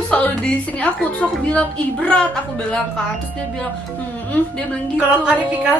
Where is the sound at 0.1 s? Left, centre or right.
Left.